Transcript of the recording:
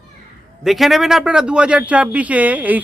দেখে নেবেন আপনারা 2026-এ এই।